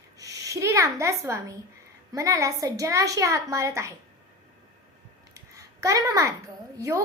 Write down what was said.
श्री रामदास स्वामी मनाला सज्जनाशी हाक मारत आहे. कर्ममार्ग, योग.